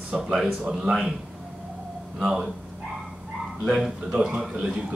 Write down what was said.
Suppliers online. Now, lamb, the dog is not allergic to.